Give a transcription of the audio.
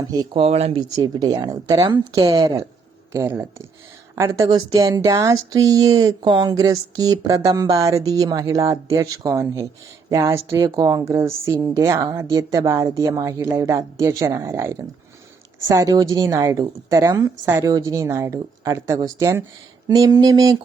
ഹെ? Kovalam beach എവിടെയാണ്? ഉത്തരം കേരളത്തിൽ. അടുത്ത ക്വസ്റ്റ്യൻ, രാഷ്ട്രീയ കോൺഗ്രസ് കി പ്രഥം ഭാരതീയ മഹിളാ അധ്യക്ഷ കോൻ ഹെ? രാഷ്ട്രീയ കോൺഗ്രസിന്റെ ആദ്യത്തെ ഭാരതീയ മഹിളയുടെ അധ്യക്ഷൻ ആരായിരുന്നു? സരോജിനി നായിഡു. ഉത്തരം സരോജിനി നായിഡു. അടുത്ത ക്വസ്റ്റ്യൻ, നിമ്ന.